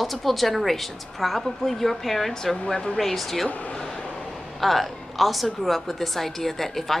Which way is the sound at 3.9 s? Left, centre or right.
Left.